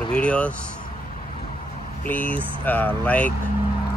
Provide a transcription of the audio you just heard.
Videos. Please like.